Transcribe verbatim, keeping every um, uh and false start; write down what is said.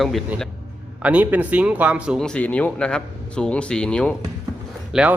ต้องบิดนี่ อันนี้เป็นซิงค์ความสูง สี่ นิ้วนะครับ สูง สี่ นิ้ว แล้ว